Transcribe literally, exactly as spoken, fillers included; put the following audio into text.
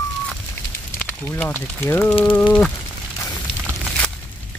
Cú lo được thiếu.